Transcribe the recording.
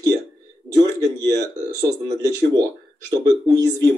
Дерганье создано для чего? Чтобы уязвимые